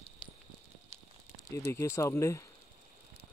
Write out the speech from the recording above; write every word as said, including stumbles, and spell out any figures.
ये देखिए सामने।